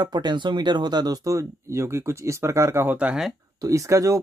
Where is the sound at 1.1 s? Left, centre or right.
Right.